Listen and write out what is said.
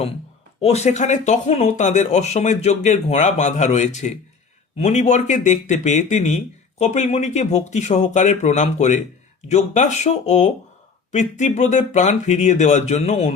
ও সেখানে তখনও তাঁদের অশ্বমেধ যজ্ঞের ঘোড়া বাঁধা রয়েছে। মুনিবরকে দেখতে পেয়ে তিনি কপিল মুনিকে ভক্তি সহকারে প্রণাম করে যজ্ঞাশ্ব ও পিতৃব্যদের প্রাণ ফিরিয়ে দেওয়ার জন্য।